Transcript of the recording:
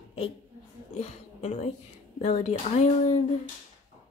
Anyway, Melody Island.